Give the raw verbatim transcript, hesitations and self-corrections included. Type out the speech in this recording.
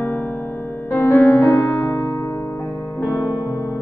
(no speech)